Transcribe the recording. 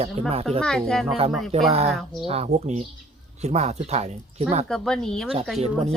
ขึ้นมาทีละตัวเนาะครับเนาะ แต่ว่า 56 นี่ขึ้นมาสุดท้ายนี่ขึ้นมา มันก็บ่หนี มันก็อยู่ ชัดเจนบ่หนี